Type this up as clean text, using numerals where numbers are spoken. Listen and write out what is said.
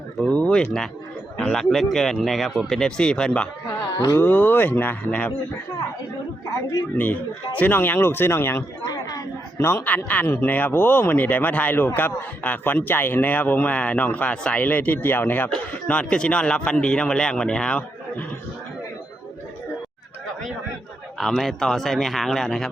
อุ้ยนะ น่ารักเหลือเกินนะครับผม เป็นเอฟซีเพิ่นบ่ ค่ะ อุ้ยนะ นะครับ ดูทุกค่ะ ดูทุกครั้งที่ นี่ ซื้อน้องหยังลูก ซื้อน้องหยัง น้องอันอันนะครับ โอ้ มื้อนี้ได้มาถ่ายรูปกับขวัญใจนะครับผม น้องฟ้าใสเลยทีเดียวนะครับ นอนคือสินอนหลับฝันดีนะมื้อแลงมื้อนี้เฮา เอาแม่ต่อใส่แม่หางแล้วนะครับ